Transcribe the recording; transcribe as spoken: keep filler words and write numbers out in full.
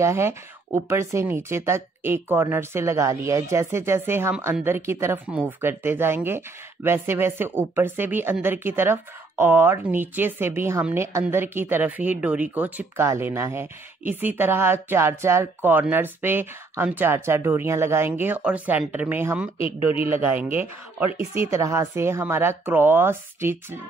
है, ऊपर से नीचे तक एक कॉर्नर से लगा लिया है। जैसे जैसे हम अंदर की तरफ मूव करते जाएंगे वैसे वैसे ऊपर से भी अंदर की तरफ और नीचे से भी हमने अंदर की तरफ ही डोरी को चिपका लेना है। इसी तरह चार चार कॉर्नर्स पे हम चार चार डोरियां लगाएंगे और सेंटर में हम एक डोरी लगाएंगे और इसी तरह से हमारा क्रॉस स्टिच।